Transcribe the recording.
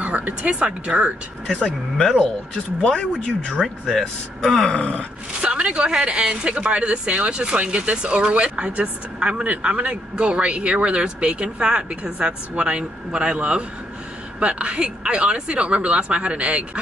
It tastes like dirt. It tastes like metal. Just why would you drink this? Ugh. So I'm going to go ahead and take a bite of the sandwich just so I can get this over with. I'm going to go right here where there's bacon fat because that's what I love. But I honestly don't remember the last time I had an egg.